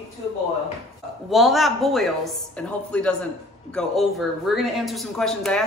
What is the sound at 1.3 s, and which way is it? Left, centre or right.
A man's voice, centre.